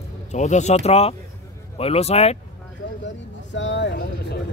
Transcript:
14-17 पहिलो सेट।